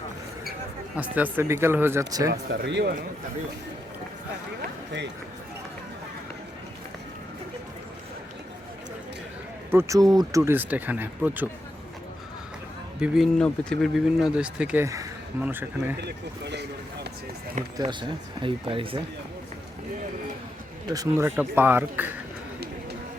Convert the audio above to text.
আস্তে আস্তে বিকাল হয়ে যাচ্ছে। Hasta arriba, ¿no? Hasta arriba. Sí. প্রচুর টুরিস্ট এখানে, প্রচুর। বিভিন্ন পৃথিবীর বিভিন্ন দেশ থেকে মানুষ এখানে ঘুরতে আসে এই প্যারিসে। এটা সুন্দর একটা পার্ক।